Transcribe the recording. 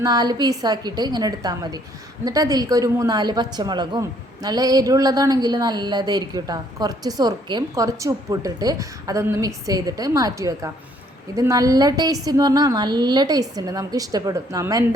4 പീസാക്കിയിട്ട് ഇങ്ങനെ എടുത്താൽ മതി. എന്നിട്ട് അതിലേക്ക് ഒരു 3-4 പച്ചമുളകും, നല്ല എരിവുള്ളതാണെങ്കിൽ നല്ലതായിരിക്കും കേട്ടോ. കുറച്ച് സൊർക്കയും കുറച്ച് ഉപ്പിട്ടിട്ട് അതൊന്ന് മിക്സ് ചെയ്തിട്ട് മാറ്റി വെക്കാം. ഇത് നല്ല ടേസ്റ്റ് എന്ന് പറഞ്ഞാൽ നല്ല ടേസ്റ്റ് ഉണ്ട്, നമുക്ക് ഇഷ്ടപ്പെടും. നമ്മ.